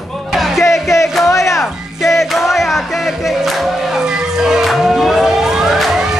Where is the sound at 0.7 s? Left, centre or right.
Left.